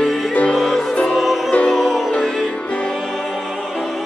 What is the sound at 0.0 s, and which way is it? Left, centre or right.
Music, centre.